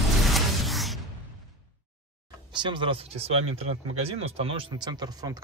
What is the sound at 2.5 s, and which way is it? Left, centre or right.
Speech, centre.